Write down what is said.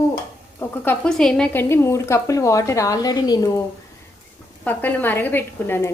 ఒక కప్పు సేమ్యాకండి, 3 కప్పులు water already నేను పక్కన మరగబెట్టుకున్నానండి.